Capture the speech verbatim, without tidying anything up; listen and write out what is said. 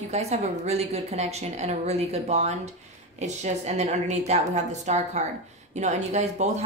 You guys have a really good connection and a really good bond. It's just, and then underneath that we have the Star card, you know, and you guys both have.